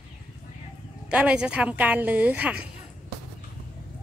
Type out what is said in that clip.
ก็เลยจะทำการรื้อค่ะ